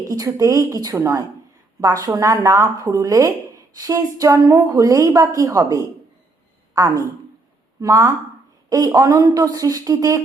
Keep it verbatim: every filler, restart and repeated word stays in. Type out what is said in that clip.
কিছুতেই কিছু নয়। বাসনা না ফুরুলে শেষ জন্ম হলেই বা কি হবে? আমি, মা, এই অনন্ত সৃষ্টিতে।